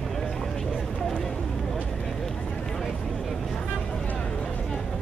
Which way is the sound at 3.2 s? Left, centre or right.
Centre.